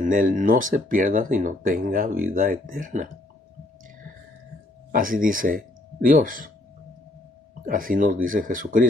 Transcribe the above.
En él no se pierda, sino tenga vida eterna. Así dice Dios. Así nos dice Jesucristo.